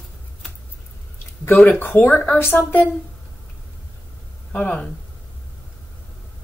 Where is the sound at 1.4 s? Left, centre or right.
Left.